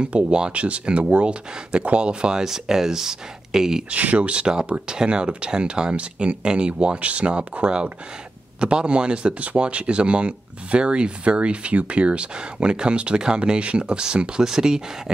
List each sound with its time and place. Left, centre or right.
0.0 s speech: right
2.4 s speech: centre
3.9 s speech: right
8.5 s speech: right